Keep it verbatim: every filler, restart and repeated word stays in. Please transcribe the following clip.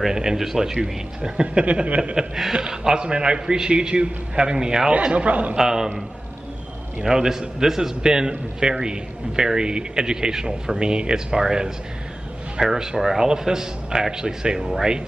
And, and just let you eat. Awesome, man. I appreciate you having me out. Yeah, no problem. Um, you know, this this has been very, very educational for me as far as Parasaurolophus. I actually say right.